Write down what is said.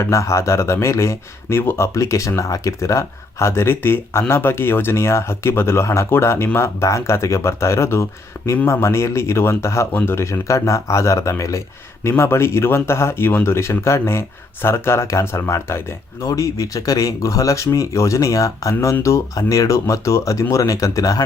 ಕಾರ್ಡ್ನ ಆಧಾರದ ಮೇಲೆ ನೀವು ಅಪ್ಲಿಕೇಶನ್ನ ಹಾಕಿರ್ತೀರ. ಅದೇ ರೀತಿ ಅನ್ನಭಾಗ್ಯ ಯೋಜನೆಯ ಅಕ್ಕಿ ಬದಲು ಹಣ ಕೂಡ ನಿಮ್ಮ ಬ್ಯಾಂಕ್ ಖಾತೆಗೆ ಬರ್ತಾ ಇರೋದು ನಿಮ್ಮ ಮನೆಯಲ್ಲಿ ಇರುವಂತಹ ಒಂದು ರೇಷನ್ ಕಾರ್ಡ್ನ ಆಧಾರದ ಮೇಲೆ. ನಿಮ್ಮ ಬಳಿ ಇರುವಂತಹ ಈ ಒಂದು ರೇಷನ್ ಕಾರ್ಡ್ನೇ ಸರ್ಕಾರ ಕ್ಯಾನ್ಸಲ್ ಮಾಡ್ತಾ ಇದೆ. ನೋಡಿ ವೀಕ್ಷಕರೇ, ಗೃಹಲಕ್ಷ್ಮಿ ಯೋಜನೆಯ 11, 12 ಮತ್ತು 13ನೇ ಕಂತಿನ ಹಣ.